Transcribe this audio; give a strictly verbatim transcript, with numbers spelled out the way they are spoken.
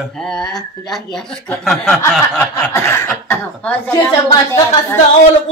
Ha, Xudoga shukur. Hozir Kecha boshqasidan olib.